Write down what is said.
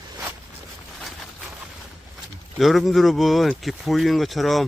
여름두릅은 이렇게 보이는 것처럼.